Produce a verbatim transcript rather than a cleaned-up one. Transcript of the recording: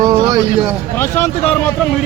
ప్రశాంత్ గారు మాత్రం.